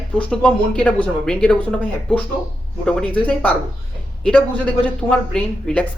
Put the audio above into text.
প্রশ্ন তোমার মনকে এটা বোঝানো, ব্রেনকে এটা বোঝানো, হ্যাঁ প্রশ্ন মোটামুটি ইজি হয়েছে, আমি পারবো। এটা বুঝে দেখবে যে তোমার ব্রেন রিল্যাক্স।